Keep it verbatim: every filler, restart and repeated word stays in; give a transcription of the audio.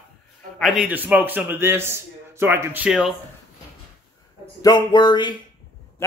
I need to smoke some of this so I can chill. Don't worry.